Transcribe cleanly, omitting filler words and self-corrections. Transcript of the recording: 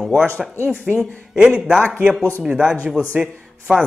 Gosta, enfim, ele dá aqui a possibilidade de você fazer.